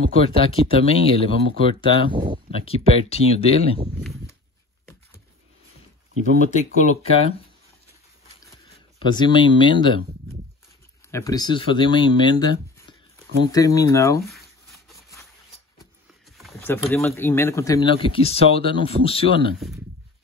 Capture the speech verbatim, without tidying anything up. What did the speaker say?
Vamos cortar aqui também ele, vamos cortar aqui pertinho dele. E vamos ter que colocar, fazer uma emenda. É preciso fazer uma emenda com o terminal. Precisa fazer uma emenda com o terminal, que aqui solda não funciona.